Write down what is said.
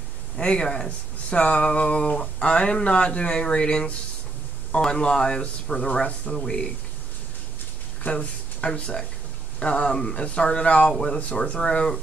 Hey guys, so I am not doing readings on lives for the rest of the week because I'm sick. It started out with a sore throat.